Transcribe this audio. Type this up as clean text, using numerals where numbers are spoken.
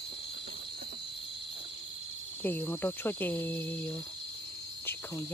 Chị yêu một đôi chua chị chỉ không.